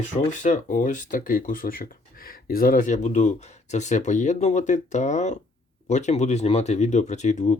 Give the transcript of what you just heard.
Знайшовся ось такий кусочок. І зараз я буду це все поєднувати та потім буду знімати відео про ці дві.